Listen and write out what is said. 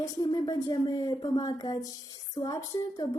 Jeśli my będziemy pomagać słabszym, to Bóg